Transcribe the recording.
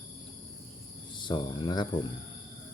2นะครับผม